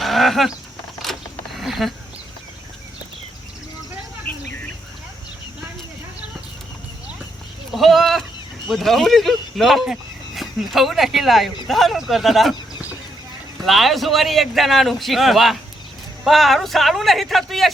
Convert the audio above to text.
ઓહો, નવું લીધું? નવું? નવું નહીં લાયો. તારું કરતા હતા? લાયો છું વળી એક જણાનું શીખવા, પણ હારું સારું નહીં થતું યાર.